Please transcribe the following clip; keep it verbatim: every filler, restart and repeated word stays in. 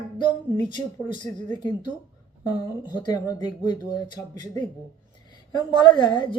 একদম নিচু পরিস্থিতিতে কিন্তু হতে আমরা দেখবো, এই দু হাজার ছাব্বিশে দেখব। এবং বলা যায় যে।